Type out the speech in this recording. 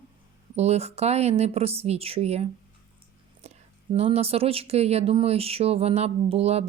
Легка і не просвічує. Ну, на сорочки, я думаю, що вона б була.